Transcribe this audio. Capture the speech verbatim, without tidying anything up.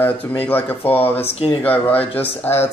Uh, to make like a for the skinny guy, right? Just add.